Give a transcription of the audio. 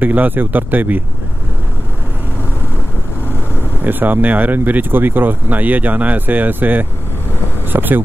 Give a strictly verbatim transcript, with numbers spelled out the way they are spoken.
किला से उतरते भी। ये सामने आयरन ब्रिज को भी क्रॉस करना, ये जाना ऐसे ऐसे सबसे।